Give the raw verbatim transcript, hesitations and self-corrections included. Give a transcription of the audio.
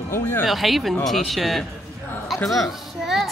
Oh yeah. Little Haven Oh, that's t-shirt. Look at that.